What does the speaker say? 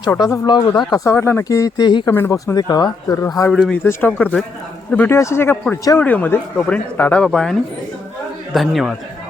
छोटासा ब्लॉग होता, कसा वाटला नक्की तेही कमेंट बॉक्समध्ये कळवा. तर हा व्हिडिओ मी इथे स्टॉप करतोय. तर भेटूया अशाच एका पुढच्या व्हिडिओमध्ये. तोपर्यंत टाटा, बाय आणि धन्यवाद.